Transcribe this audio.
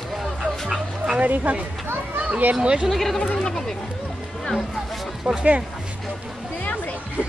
A ver, hija. ¿Y el muchacho no quiere tomarse una contigo? No. ¿Por qué? Tiene hambre.